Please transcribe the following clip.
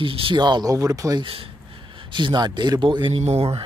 She all over the place. She's not dateable anymore.